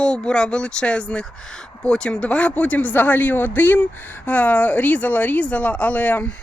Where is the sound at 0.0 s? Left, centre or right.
Centre.